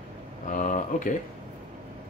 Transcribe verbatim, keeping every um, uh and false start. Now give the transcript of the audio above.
Uh, okay.